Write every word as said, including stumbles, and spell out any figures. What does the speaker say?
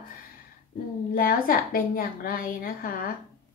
แล้วจะเป็นอย่างไรนะคะ